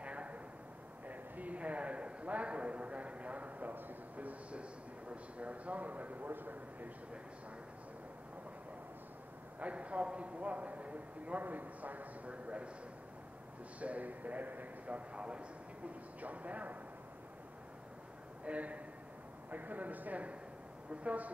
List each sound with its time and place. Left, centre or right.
0.0 s a sound: right
5.1 s a man's voice: right
9.6 s a man's voice: right
11.4 s a man's voice: right
13.7 s a man's voice: right
14.9 s a man's voice: right
16.2 s a man's voice: right
18.4 s a man's voice: right